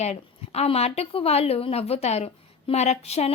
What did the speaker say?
ఆ మాటకు వాళ్ళు నవ్వుతారు. మరుక్షణం.